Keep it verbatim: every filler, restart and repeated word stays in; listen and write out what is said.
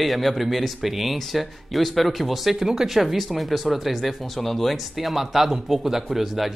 A minha primeira experiência, e eu espero que você que nunca tinha visto uma impressora três D funcionando antes tenha matado um pouco da curiosidade.